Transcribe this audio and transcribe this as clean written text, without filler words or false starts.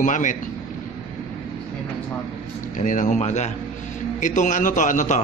Gumamit? Kaninang umaga. Kaninang umaga. Itong ano to, ano to?